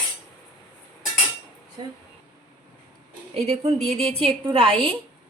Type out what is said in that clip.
এই দেখুন, দিয়ে দিয়েছি একটু রাই।